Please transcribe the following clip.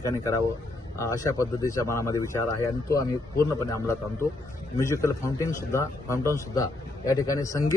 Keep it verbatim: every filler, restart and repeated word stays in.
ठिकाणी करावं, अ, अशा पद्धतीच्या मनामध्ये विचार आहे आणि तो आम्ही पूर्णपणे अंमलात आणतो. म्युझिकल फाउंटेन सुद्धा फाउंटन सुद्धा या ठिकाणी संगीत.